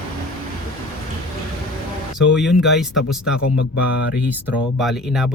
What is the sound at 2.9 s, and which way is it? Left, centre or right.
Speech, left.